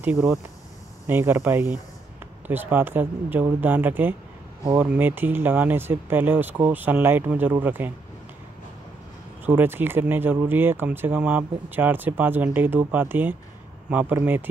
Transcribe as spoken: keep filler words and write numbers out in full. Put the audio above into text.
Growth नहीं कर पाएगी। तो इस बात का ज़रूर ध्यान रखें और मेथी लगाने से पहले उसको सनलाइट में ज़रूर रखें। सूरज की किरणें ज़रूरी है, कम से कम आप चार से पाँच घंटे की धूप आती है वहाँ पर मेथी।